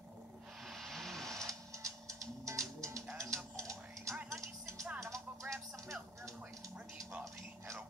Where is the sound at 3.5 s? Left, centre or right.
Right.